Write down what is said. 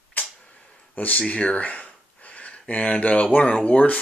Let's see here. And won an award.